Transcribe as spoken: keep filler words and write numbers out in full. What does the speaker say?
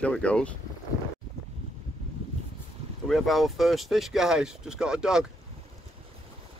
How it goes. So we have our first fish, guys. Just got a dog.